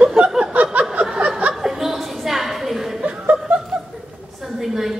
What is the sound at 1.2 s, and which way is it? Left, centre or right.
Chuckle, right.